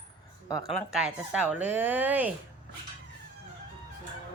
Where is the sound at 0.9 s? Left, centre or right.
Centre.